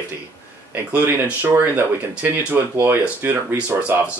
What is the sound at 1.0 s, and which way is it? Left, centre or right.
Speech, right.